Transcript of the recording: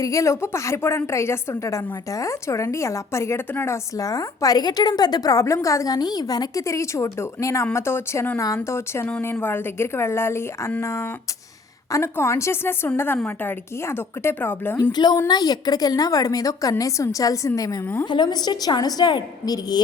తిరిగే లోపు పారిపోవడానికి ట్రై చేస్తుంటాడు అనమాట. చూడండి ఎలా పరిగెడుతున్నాడు అసలు. పరిగెట్టడం పెద్ద ప్రాబ్లం కాదు, కానీ వెనక్కి తిరిగి చూడ్డు. నేను అమ్మతో వచ్చాను, నాన్నతో వచ్చాను, నేను వాళ్ళ దగ్గరికి వెళ్ళాలి అన్న కాన్షియస్నెస్ ఉండదన్నమాట ఆడికి. అదొక్కటే ప్రాబ్లం. ఇంట్లో ఉన్నా ఎక్కడికి వెళ్ళినా వాడి మీద ఒక కన్నేసి ఉంచాల్సిందే మేము. హలో మిస్టర్ చానుస్ డాడ్, మీరు ఏ